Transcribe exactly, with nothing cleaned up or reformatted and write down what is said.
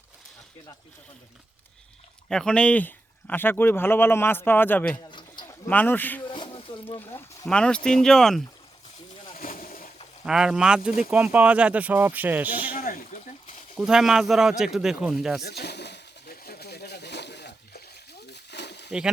এখন এই আশা করি ভালো ভালো মাছ পাওয়া যাবে। মানুষ মানুষ তিনজন, আর মাছ যদি কম পাওয়া যায় তো সব শেষ। কোথায় মাছ ধরা হচ্ছে একটু দেখুন জাস্ট। এখানে।